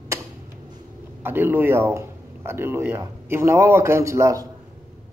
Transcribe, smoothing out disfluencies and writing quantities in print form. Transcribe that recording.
I dey loyal. I dey loyal. If wuna wan waka empty last.